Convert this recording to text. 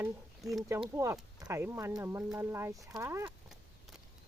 กินจำพวกไขมันอ่ะมันละลายช้า